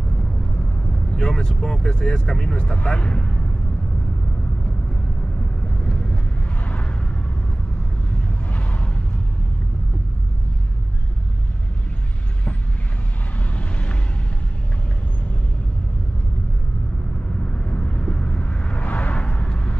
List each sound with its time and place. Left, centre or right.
1.1 s speech: centre
5.9 s vehicle: centre
6.7 s a sound: left
8.1 s vehicle: left
13.6 s vehicle: left
17.5 s vehicle: left